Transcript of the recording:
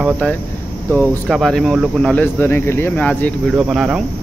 होता है, तो उसका बारे में उन लोग को नॉलेज देने के लिए मैं आज एक वीडियो बना रहा हूँ।